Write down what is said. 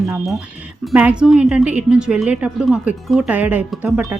ఉన్నాము. మ్యాక్సిమం ఏంటంటే ఇటు నుంచి వెళ్ళేటప్పుడు మాకు ఎక్కువ టైర్డ్ అయిపోతాం. బట్.